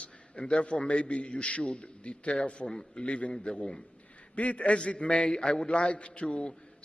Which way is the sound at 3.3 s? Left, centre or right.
Left.